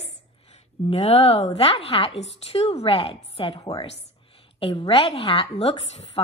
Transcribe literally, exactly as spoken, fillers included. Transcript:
No, that hat is too red, said Horse. A red hat looks fine.